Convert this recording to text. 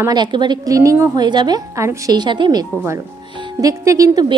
আমার একেবারে ক্লিনিংও হয়ে যাবে আর সেই সাথে মেকওভারও। দেখতে কিন্তু।